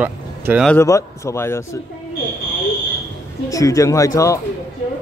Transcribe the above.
9点20分，所拍的是区间快车。